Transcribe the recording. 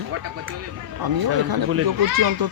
আমিও এখানে পুজো করছি অন্তত।